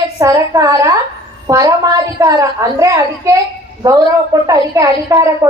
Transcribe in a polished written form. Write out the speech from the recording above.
ಸರ್ಕಾರ ಪರಮಾಧಿಕಾರ ಅಂದ್ರೆ ಅದಕ್ಕೆ ಗೌರವ ಕೊಟ್ಟು ಅದಕ್ಕೆ ಅಧಿಕಾರ ಕೊಟ್ಟು.